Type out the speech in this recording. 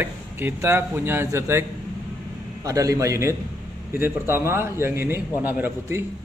Kita punya ZX ada 5 unit. Unit pertama yang ini warna merah putih.